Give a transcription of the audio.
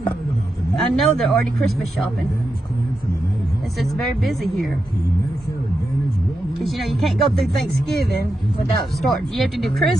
I know they're already Christmas shopping. It's very busy here. Because, you know, you can't go through Thanksgiving without starting. You have to do Christmas.